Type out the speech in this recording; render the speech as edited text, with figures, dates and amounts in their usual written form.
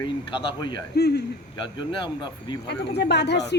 Main কাদা হয়ে যায়, যার জন্য আমরা ফ্রিভাবে একটা যে বাধা।